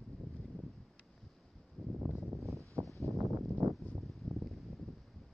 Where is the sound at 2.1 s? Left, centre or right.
Centre.